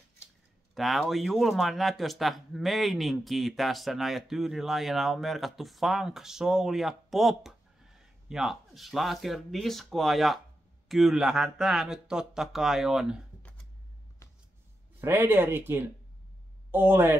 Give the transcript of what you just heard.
Tää on julman näköistä meininkiä tässä näin ja tyylilajina on merkattu funk, soul ja pop ja schlager discoa ja kyllähän tää nyt totta kai on Frederikin Ole.